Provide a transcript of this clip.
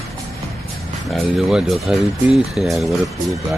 ডাল জোবা যথারীতি সে একবারে পুরো।